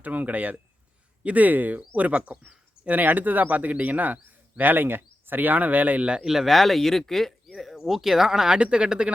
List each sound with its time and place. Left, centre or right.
0.0 s speech: right
2.8 s a man's voice: right
6.2 s speech: centre
6.5 s speech: centre
8.5 s speech: right